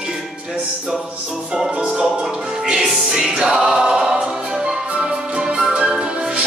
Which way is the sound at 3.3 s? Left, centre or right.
Centre.